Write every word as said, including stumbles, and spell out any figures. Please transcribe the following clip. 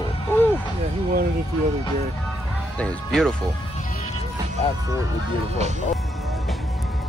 Ooh. Yeah, he wanted it the other day. Thing is beautiful. Absolutely beautiful. Oh.